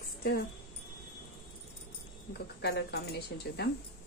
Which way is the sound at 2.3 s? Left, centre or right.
Left.